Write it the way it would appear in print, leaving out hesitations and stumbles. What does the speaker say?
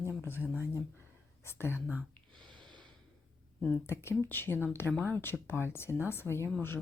Розгинанням стегна. Таким чином, тримаючи пальці на своєму животі,